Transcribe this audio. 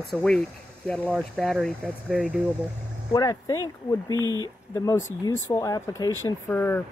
A week. If you had a large battery, that's very doable. What I think would be the most useful application for